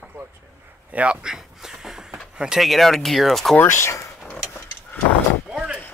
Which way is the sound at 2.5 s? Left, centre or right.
Centre.